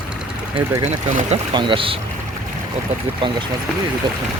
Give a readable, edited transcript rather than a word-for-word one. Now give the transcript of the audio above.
এই দেখেন একটা মোটা পাঙ্গাস, অর্থাৎ যে পাঙ্গাস মাছগুলি, এই যে দেখেন।